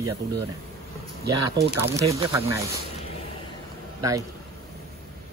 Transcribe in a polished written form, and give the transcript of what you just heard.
Giờ tôi đưa nè, và tôi cộng thêm cái phần này đây.